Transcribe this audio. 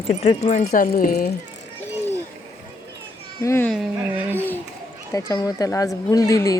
Treatment चालू आहे. त्याच्यामुळे त्याला आज भूल दिली.